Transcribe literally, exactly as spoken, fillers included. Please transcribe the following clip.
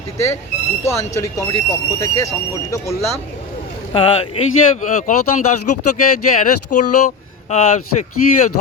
দুটো আঞ্চলিক কমিটির পক্ষ থেকে সংগঠিত করলাম। আহ, এই যে আহ, কলতান দাশগুপ্তকে যে অ্যারেস্ট করলো, আহ, সে কি?